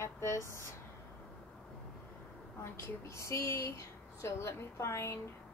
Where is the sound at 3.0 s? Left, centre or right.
Left.